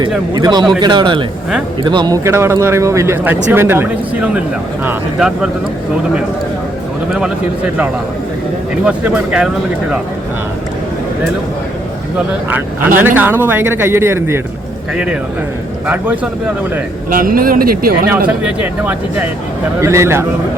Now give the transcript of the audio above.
ഇത് മമ്മൂക്കയുടെ പടമല്ലേ? ഇത് മമ്മൂക്കയുടെ പടം എന്ന് പറയുമ്പോൾ വലിയ അച്ചീവ്മെന്റ് അല്ലേ? കോമ്പിനേഷൻ സീനൊന്നുമില്ല. സിദ്ധാർത്ഥ് ഭരതനും ഗൗതമിനും വളരെ സീരിയസ് ആയിട്ടുള്ള ആളാണ്. എനിക്ക് ഫസ്റ്റ് പോയപ്പോൾ കേരളത്തിൽ കിട്ടിയതാണ്. എന്തായാലും എനിക്ക് വളരെ അണ്ണനെ കാണുമ്പോൾ ഭയങ്കര കയ്യടിയായിരുന്നു തിയേറ്ററിൽ. കയ്യടിയായിരുന്നു. ബാഡ് ബോയ്സ് വന്നപ്പോൾ അതേപോലെ. അണ്ണത് കൊണ്ട് ഞെട്ടിയോ? എന്നെ അവസാനം വിചാരിച്ചു എന്നെ മാറ്റിയിട്ട്. ഇല്ല, ഇല്ല.